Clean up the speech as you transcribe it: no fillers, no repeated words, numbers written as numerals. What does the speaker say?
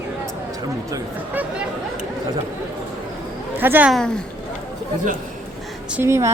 잘 못 자겠어. 가자. 가자. 가자. 짐이 많.